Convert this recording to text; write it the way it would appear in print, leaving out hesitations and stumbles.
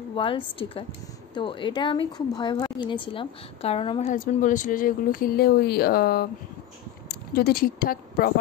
ওয়াল sticker. তো এটা আমি খুব ভয়ে ভয়ে কিনেছিলাম, কারণ আমার হাজব্যান্ড বলেছিল যে এগুলো কিনলে ওই যদি ঠিকঠাক প্রপার।